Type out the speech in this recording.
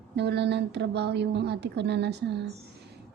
Nawala ng trabaho yung ate ko na nasa